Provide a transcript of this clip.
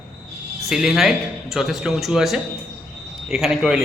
Ceiling height যথেষ্ট উঁচু আছে। এখানে টয়লেট।